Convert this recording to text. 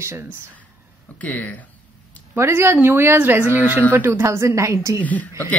Okay. What is your New Year's resolution for 2019? Okay.